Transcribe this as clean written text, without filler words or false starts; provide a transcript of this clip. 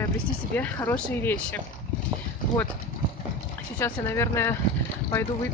Приобрести себе хорошие вещи. Вот. Сейчас я, наверное, пойду выпью.